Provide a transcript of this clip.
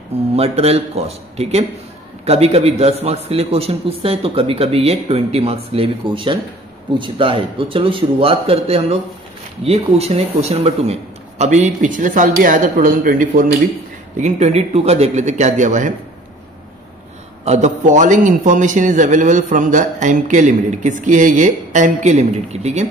Material cost, ठीक है। कभी कभी 10 मार्क्स के लिए क्वेश्चन पूछता है तो कभी कभी ये 20 मार्क्स के लिए भी क्वेश्चन पूछता है। तो चलो शुरुआत करते हैं हम लोग। ये क्वेश्चन है क्वेश्चन नंबर 2 में, अभी पिछले साल भी आया था 2024 में भी, लेकिन 22 का देख लेते क्या दिया हुआ है। The following information is available from the MK limited. किसकी है ये? MK limited की, ठीक है।